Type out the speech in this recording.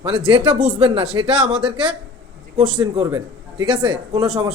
মানে যেটা বুঝবেন না সেটা আমাদেরকে কোশ্চেন করবেন, ঠিক আছে? কোনো সমস্যা।